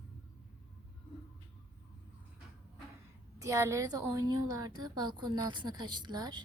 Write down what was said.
Diğerleri de oynuyorlardı. Balkonun altına kaçtılar.